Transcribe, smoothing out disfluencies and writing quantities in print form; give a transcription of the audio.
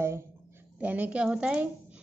Tan A क्या होता है?